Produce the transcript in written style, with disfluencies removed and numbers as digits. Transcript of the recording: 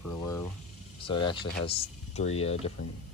Low. So it actually has three different